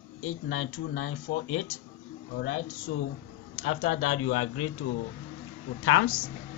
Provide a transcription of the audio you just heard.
892948. All right, so after that you agree to terms.